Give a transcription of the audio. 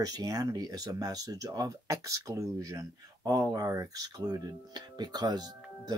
Christianity is a message of exclusion. All are excluded because the